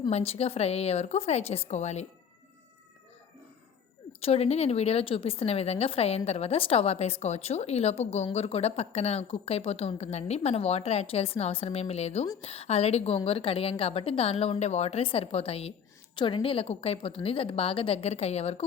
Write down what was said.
మంచిగా ఫ్రై అయ్యే వరకు ఫ్రై చేసుకోవాలి. చూడండి, నేను వీడియోలో చూపిస్తున్న విధంగా ఫ్రై అయిన తర్వాత స్టవ్ ఆపేసుకోవచ్చు. ఈలోపు గోంగూర కూడా పక్కన కుక్ అయిపోతూ ఉంటుందండి. మనం వాటర్ యాడ్ చేయాల్సిన అవసరం ఏమీ లేదు. ఆల్రెడీ గోంగూర కడిగాం కాబట్టి దానిలో ఉండే వాటరే సరిపోతాయి. చూడండి, ఇలా కుక్ అయిపోతుంది. అది బాగా దగ్గరికి అయ్యే వరకు.